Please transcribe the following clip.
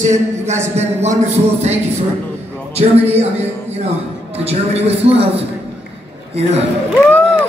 It. You guys have been wonderful. Thank you for Germany. I mean, to Germany with love. You know.